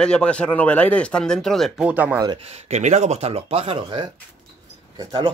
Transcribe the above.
Medio para que se renove el aire y están dentro de puta madre. Que mira cómo están los pájaros, ¿eh? Que están los